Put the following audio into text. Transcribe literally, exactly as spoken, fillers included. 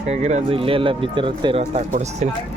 ಆಗಿರೋದು ಇಲ್ಲೇ ಎಲ್ಲ ಬಿದ್ದಿರುತ್ತೆ, ಇರೋ ಕೊಡಿಸ್ತೀನಿ.